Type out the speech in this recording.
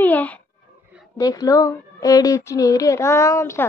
है, देख लो, एड़ी ऊंची नहीं रही, आराम से।